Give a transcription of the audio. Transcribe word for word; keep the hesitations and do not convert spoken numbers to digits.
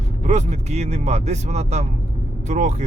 Розмітки її нема. Десь вона там трохи.